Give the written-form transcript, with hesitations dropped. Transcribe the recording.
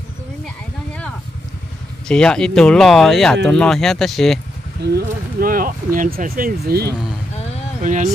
Chỉ ít tụ lo ít tụ no hết tất gì. Nó nhận phải sinh gì?